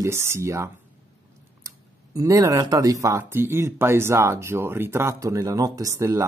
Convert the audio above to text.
Sia. Nella realtà dei fatti, il paesaggio ritratto nella Notte stellare